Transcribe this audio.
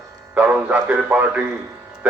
কারণ জাকের পার্টি।